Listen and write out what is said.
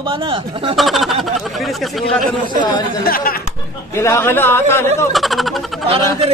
Ba na? Ang bilis kasi ginagano sa Kailangan na ata nito. Parang.